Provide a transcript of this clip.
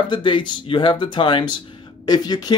The dates, you have the times. If you can't